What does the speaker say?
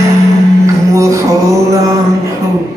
And we'll hold on hope.